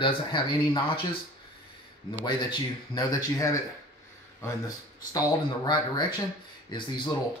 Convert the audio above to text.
Doesn't have any notches. And the way that you know that you have it installed in the right direction is these little